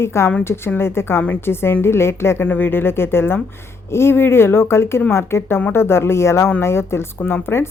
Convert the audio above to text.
Comment సెక్షన్లో అయితే comment చేసేయండి. లేట్ లేకుండా వీడియోలోకి అయితే వెళ్దాం. ఈ వీడియోలో కలికిరి మార్కెట్ టమోటా ధరలు ఎలా ఉన్నాయో తెలుసుకుందాం ఫ్రెండ్స్.